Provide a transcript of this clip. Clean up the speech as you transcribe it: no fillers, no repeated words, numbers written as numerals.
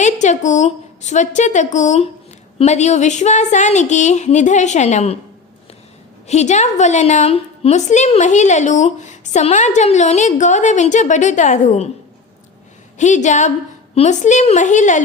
స్వేచ్ఛకు, స్వచ్ఛతకు మరియు విశ్వాసానికి నిదర్శనం. హిజాబ్ వలన ముస్లిం మహిళలు సమాజంలోనే గౌరవించబడుతారు. హిజాబ్ ముస్లిం మహిళలు.